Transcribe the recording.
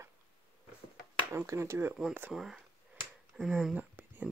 I'm gonna do it once more, and then that'll be the end.